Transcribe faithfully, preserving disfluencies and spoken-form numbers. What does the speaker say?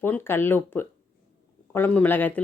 Spoon கல் உப்பு, குழம்பு மிளகாய்த்தூள்.